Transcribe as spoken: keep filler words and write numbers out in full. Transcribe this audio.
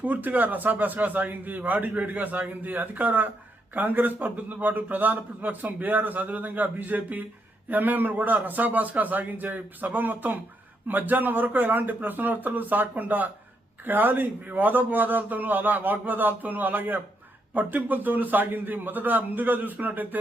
పూర్తిగా రసాభాసగా సాగింది, వాడి వేడిగా సాగింది. అధికార కాంగ్రెస్ ప్రభుత్వంతో పాటు ప్రధాన ప్రతిపక్షం బీఆర్ఎస్, అదేవిధంగా బీజేపీ, ఎంఐఎం కూడా రసాభాసగా సాగించే సభ మొత్తం మధ్యాహ్నం వరకు ఎలాంటి ప్రశ్నోత్తరాలు సాగకుండా ఖాళీ వాదోపవాదాలతోనూ, అలా వాగ్వాదాలతోనూ, అలాగే పట్టింపులతోనూ సాగింది. మొదట ముందుగా చూసుకున్నట్టయితే.